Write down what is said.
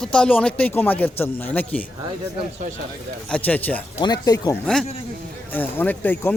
তো তাহলে অনেকটাই কম আগের তুলনায় নাকি? আচ্ছা আচ্ছা, অনেকটাই কম। হ্যাঁ হ্যাঁ, অনেকটাই কম।